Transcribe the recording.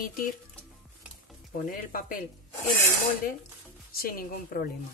Permitir poner el papel en el molde sin ningún problema.